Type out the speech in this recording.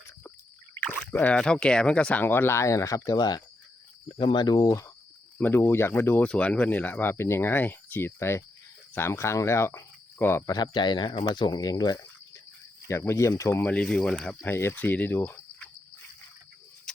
เถ้าแก่เพิ่นก็สั่งออนไลน์นั่นแหละครับ แต่ว่า ก็มาดู อยากมาดูสวนเพื่อนนี่แหละว่าเป็นยังไงฉีดไป สามครั้งแล้วก็ประทับใจนะ เอามาส่งเองด้วย อยากมาเยี่ยมชมมารีวิวนะครับ ให้ FC ได้ดู